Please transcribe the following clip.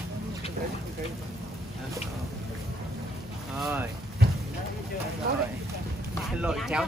Rồi. Rồi. Lội chéo.